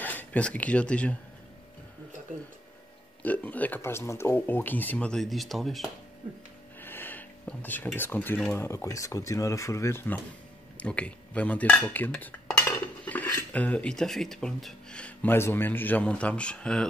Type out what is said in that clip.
Penso que aqui já esteja. Não está quente. Mas é capaz de manter. Ou aqui em cima disto, talvez. Bom, deixa cá ver se continua a coisa. Se continuar a ferver, não. Ok, vai manter só quente. E está feito, pronto. Mais ou menos, já montamos.